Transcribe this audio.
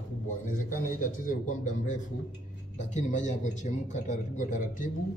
Kubwa. Inawezekana hii tatizo ilikuwa muda mrefu, lakini maji yanapochemka taratibu taratibu.